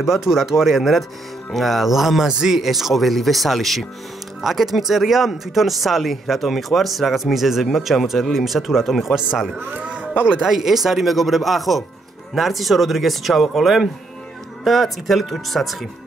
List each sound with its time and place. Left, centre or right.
0.0 s speech: centre
9.6 s a man's voice: centre
10.2 s speech: centre